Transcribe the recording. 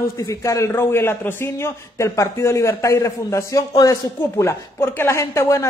Justificar el robo y el latrocinio del Partido Libertad y Refundación o de su cúpula, porque la gente buena.